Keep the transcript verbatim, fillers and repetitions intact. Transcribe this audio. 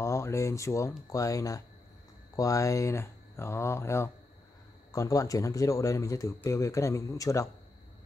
Đó, lên xuống, quay này, quay này, đó, thấy không? Còn các bạn chuyển sang cái chế độ đây, mình sẽ thử pê ô vê, cái này mình cũng chưa đọc.